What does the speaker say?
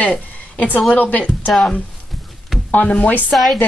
It's a little bit on the moist side.